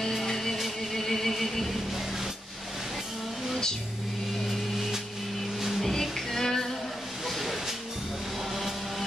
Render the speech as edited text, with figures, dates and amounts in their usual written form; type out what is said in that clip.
Oh, dream maker, you are.